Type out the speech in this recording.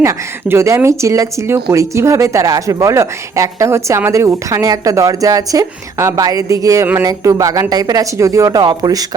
না, যদি আমি চিল্লাচিল্লিও করি কিভাবে তারা আসবে বলো? একটা হচ্ছে আমাদের উঠানে একটা দরজা আছে, বাইরের দিকে মানে একটু বাগান টাইপের আছে, যদিও ওটা অপরিষ্কার।